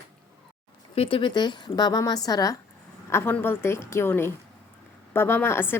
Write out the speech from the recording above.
পৃথিবীতে বাবা মা ছাড়া আপন বলতে কেউ নেই। বাবা মা আছে।